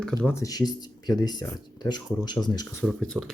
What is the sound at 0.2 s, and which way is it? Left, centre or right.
Speech, centre.